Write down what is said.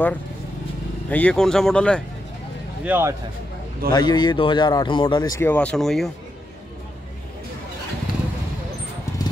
पर ये कौन सा मॉडल है? ये 8 है भाइयों, ये 2008 मॉडल। इसकी आवाज़ सुनवाइयो।